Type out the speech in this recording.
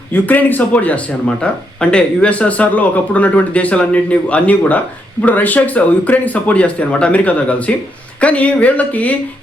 యుక్రెయిన్కి support చేస్తాయి అనమాట. అంటే యుఎస్ఎస్ఆర్లో ఒకప్పుడు ఉన్నటువంటి దేశాలన్నింటినీ అన్నీ కూడా ఇప్పుడు రష్యాకి, యుక్రెయిన్కి సపోర్ట్ చేస్తాయి అనమాట అమెరికాతో కలిసి. కానీ వీళ్ళకి